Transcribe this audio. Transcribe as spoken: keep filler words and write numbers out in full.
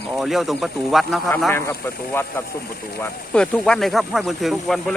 อ๋อเลี้ยวตรงประตูวัดเนาะครับเนาะ แมนครับประตูวัดครับซุ้มประตูวัด เปิดทุกวันเลยครับห้อยบุญถึง ทุกวันพฤ